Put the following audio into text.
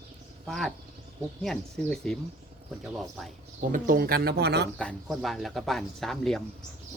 ฟาดคุกเฮียนซื้อสิมคนจะบอกไป โอ้มันตรงกันนะพ่อเนาะ ตรงกันคนว่าแล้วก็บ้านสามเหลี่ยม